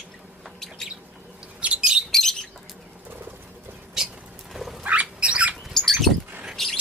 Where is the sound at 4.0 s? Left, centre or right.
Centre.